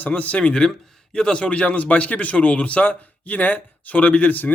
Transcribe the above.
Sevinirim. Ya da soracağınız başka bir soru olursa yine sorabilirsiniz.